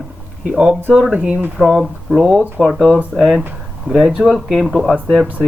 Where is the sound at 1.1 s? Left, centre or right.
Centre.